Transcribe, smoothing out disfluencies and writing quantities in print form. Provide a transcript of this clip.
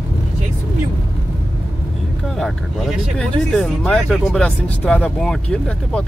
DJ sumiu. Ih, caraca, agora me perdi dele. Mas pegou um bracinho de estrada bom aqui, ele deve ter botado.